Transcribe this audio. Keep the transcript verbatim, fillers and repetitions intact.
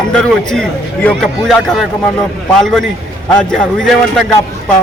అందరూ వచ్చి ఈ యొక్క పూజా కార్యక్రమంలో పాల్గొని ఆ జ- విజయవంతంగా ప-.